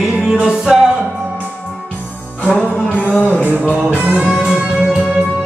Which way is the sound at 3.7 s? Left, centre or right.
Right.